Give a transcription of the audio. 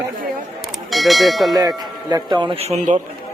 এটাতে একটা লেক, লেকটা অনেক সুন্দর।